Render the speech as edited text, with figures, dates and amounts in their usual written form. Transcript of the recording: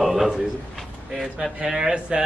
Oh, that was easy. It's my parasol.